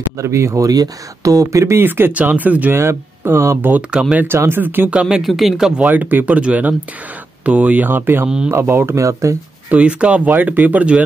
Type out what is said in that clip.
अंदर भी हो रही है, तो फिर भी इसके चांसेस जो है बहुत कम है। चांसेस क्यों कम है? क्योंकि इनका वाइट पेपर जो है ना, तो यहाँ पे हम अबाउट में आते हैं, तो इसका वाइट पेपर जो है।